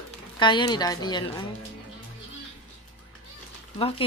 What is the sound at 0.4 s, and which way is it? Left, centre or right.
Speech, centre.